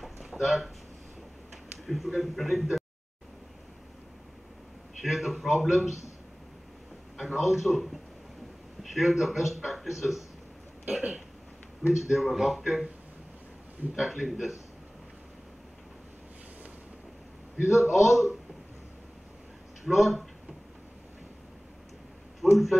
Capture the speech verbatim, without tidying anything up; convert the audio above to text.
That if you can predict the, share the problems, and also share the best practices which they have adopted in tackling this. These are all not full-fledged.